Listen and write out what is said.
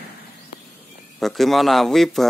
Bagaimana wibawa?